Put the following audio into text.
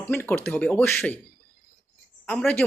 করতে হবে অবশ্যই। আমরা যে।